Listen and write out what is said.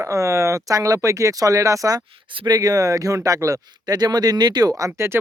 चांगल्यापैकी एक सॉलिड असा स्प्रे घेऊन टाकलं. त्याच्यामध्ये नेटिव्ह आणि त्याच्या.